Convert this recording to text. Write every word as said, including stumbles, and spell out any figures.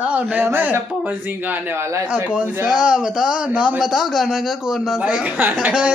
नया में पवन सिंह का आने वाला है। आ, कौन सा बता, नाम बताओ गाना का, कौन सा?